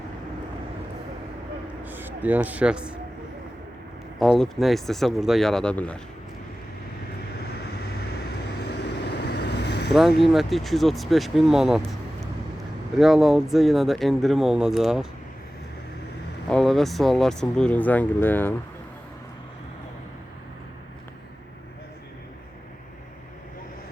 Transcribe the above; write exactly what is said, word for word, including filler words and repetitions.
İstəyən şəxs alıb nə istəsə burada yarada bilər. Buranın qiyməti iki yüz otuz beş min manat. Real alıcıya yenə də endirim olunacaq. Əlavə suallar üçün buyurun zəng eləyin.